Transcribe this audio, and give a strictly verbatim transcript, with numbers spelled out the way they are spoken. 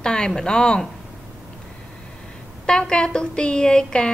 តែម្ដង។ តាមការទស្សន៍ទាយការ